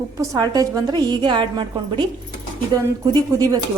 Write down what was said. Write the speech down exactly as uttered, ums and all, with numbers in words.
ಉಪ್ಪು ಸಾಲ್ಟೇಜ್ ಬಂದರೆ ಹೀಗೆ ಆ್ಯಡ್ ಮಾಡ್ಕೊಂಡ್ಬಿಡಿ. ಇದೊಂದು ಕುದಿ ಕುದಿಬೇಕು.